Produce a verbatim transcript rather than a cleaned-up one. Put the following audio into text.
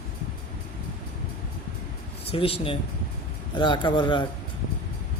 ছিড়িস নে, রাখ, আবার রাখ।